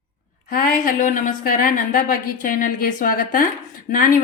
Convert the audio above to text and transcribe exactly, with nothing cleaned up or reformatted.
Hi, hello, ನಮಸ್ಕಾರ. ನಂದಾಬಾಗಿ ಚಾನಲ್ಗೆ ಸ್ವಾಗತ. ನಾನು.